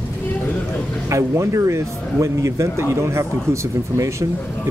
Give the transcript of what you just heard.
I wonder if, when the event that you don't have conclusive information,